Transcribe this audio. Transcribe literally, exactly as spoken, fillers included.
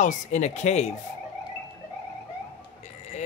House in a cave.